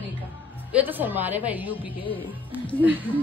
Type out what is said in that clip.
ये तो शर्मा रहे भाई यूपी के।